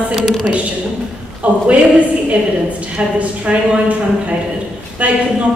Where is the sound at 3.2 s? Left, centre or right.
Right.